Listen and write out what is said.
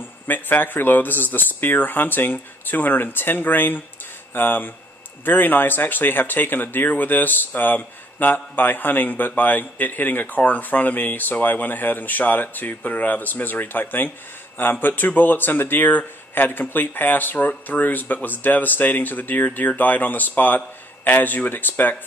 Factory load. This is the Speer Hunting 210 grain. Very nice. I actually have taken a deer with this, not by hunting, but by it hitting a car in front of me, so I went ahead and shot it to put it out of its misery type thing. Put two bullets in the deer, had complete pass-throughs, but was devastating to the deer. Deer died on the spot, as you would expect.